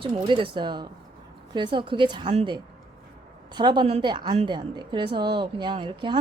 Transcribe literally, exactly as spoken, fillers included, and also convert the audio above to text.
좀 오래됐어요. 그래서 그게 잘 안 돼. 달아봤는데 안 돼, 안 돼. 그래서 그냥 이렇게.